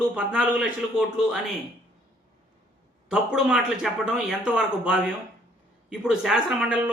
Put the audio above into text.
14 లక్షల కోట్లు అని తప్పుడు మాటలు చెప్పడం ఎంతవరకు భావ్యం? ఇప్పుడు శాసనమండలిలో.